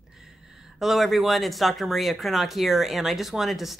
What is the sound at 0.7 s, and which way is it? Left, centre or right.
Speech, centre.